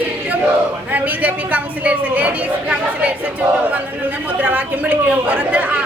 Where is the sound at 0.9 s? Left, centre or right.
Centre.